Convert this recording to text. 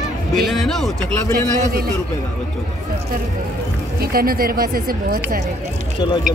बेलन है ना, वो चकला बेलन आएगा 70 रुपए का बच्चों का। 70 रुपये। ये करना तेरे पास ऐसे बहुत सारे थे। चलो।